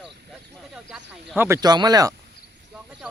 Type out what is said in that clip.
เฮาไปจองมาแล้ว จองก็เจ้า